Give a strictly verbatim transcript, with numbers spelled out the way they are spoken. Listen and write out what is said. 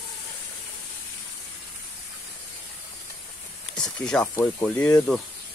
Esse aqui já foi colhido.